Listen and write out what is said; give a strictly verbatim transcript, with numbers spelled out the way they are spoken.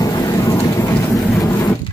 (no speech)